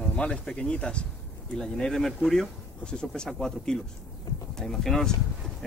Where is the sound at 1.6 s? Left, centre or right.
Centre.